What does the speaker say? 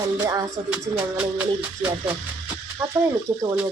കണ്ട് ആസ്വദിച്ച് ഞങ്ങളിങ്ങനെ ഇരിക്കുക കേട്ടോ. അപ്പോൾ എനിക്ക് തോന്നിയത്.